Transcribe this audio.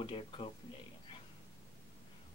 Der Copenhagen.